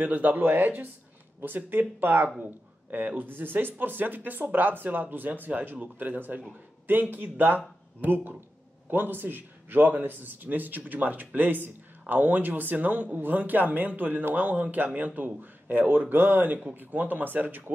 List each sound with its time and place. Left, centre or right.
0.0 s a man's voice: right
0.4 s a man's voice: right